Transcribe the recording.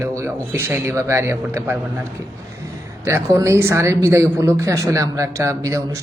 অফিসিয়ালিভাবে আর ইয়া করতে পারবেন না আর কি। তো এখন এই স্যারের বিদায় উপলক্ষে আসলে আমরা একটা বিদায় অনুষ্ঠান।